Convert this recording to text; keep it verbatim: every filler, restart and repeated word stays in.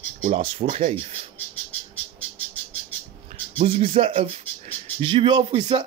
والعصفور خايف. بص بيسقف، يجيب يقف ويسقف.